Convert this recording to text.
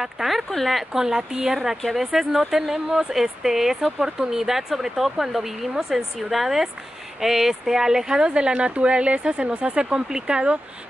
Con la tierra, que a veces no tenemos esa oportunidad, sobre todo cuando vivimos en ciudades alejadas de la naturaleza, se nos hace complicado.